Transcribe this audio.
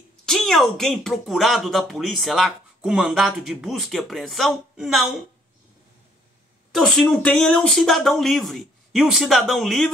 Tinha alguém procurado da polícia lá com mandato de busca e apreensão? Não. Então, se não tem, ele é um cidadão livre. E um cidadão livre